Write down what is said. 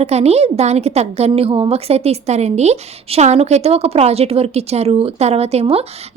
కానీ దానికి తగ్గన్ని హోంవర్క్స్ అయితే ఇస్తారండి. షానుకైతే ఒక ప్రాజెక్ట్ వర్క్ ఇచ్చారు. తర్వాత ఏమో